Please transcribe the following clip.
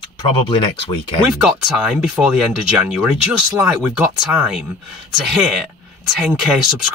Probably next weekend. We've got time before the end of January, just like we've got time to hit 10k subscribers.